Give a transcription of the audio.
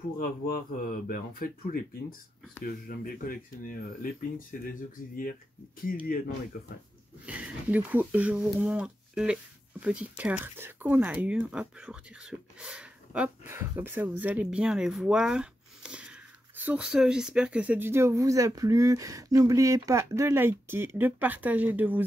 Pour avoir en fait tous les pins, parce que j'aime bien collectionner les pins et les auxiliaires qu'il y a dans les coffrets. Du coup, je vous remonte les petites cartes qu'on a eues. Hop, je vous retire ce. Hop, comme ça vous allez bien les voir. Sur ce, j'espère que cette vidéo vous a plu. N'oubliez pas de liker, de partager, de vous